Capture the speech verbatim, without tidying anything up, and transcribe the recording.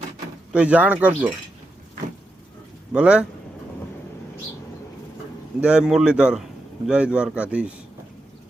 તો એ જાણ કરજો. ભલે. જય મુરલીધર, જય દ્વારકાધીશ.